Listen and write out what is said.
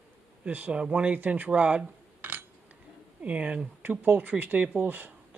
This 1/8 inch rod and two poultry staples.